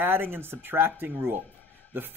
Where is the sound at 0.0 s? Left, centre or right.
Right.